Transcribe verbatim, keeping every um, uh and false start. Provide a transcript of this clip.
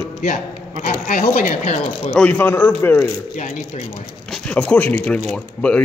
Yeah. Okay. I, I hope I get a parallel foil. Oh, you found an Earth Barrier. Yeah, I need three more. Of course you need three more. But are